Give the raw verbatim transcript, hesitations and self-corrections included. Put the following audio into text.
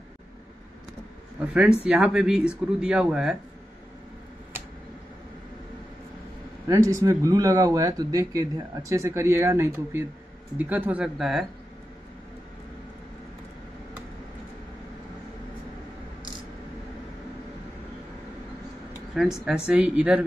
और फ्रेंड्स यहाँ पे भी स्क्रू दिया हुआ है। फ्रेंड्स इसमें ग्लू लगा हुआ है, तो देख के अच्छे से करिएगा, नहीं तो फिर दिक्कत हो सकता है। फ्रेंड्स ऐसे ही इधर।